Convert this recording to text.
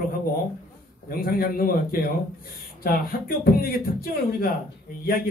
하고 영상 잘 넘어갈게요. 자, 학교 폭력의 특징을 우리가 이야기.